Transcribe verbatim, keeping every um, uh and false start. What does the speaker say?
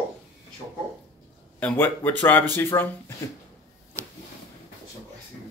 Chocó. And what, what tribe is he from? Chocó.